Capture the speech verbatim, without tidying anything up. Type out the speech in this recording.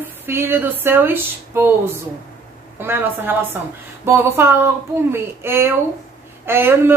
Filho do seu esposo. Como é a nossa relação? Bom, eu vou falar logo por mim. Eu, é, eu no meu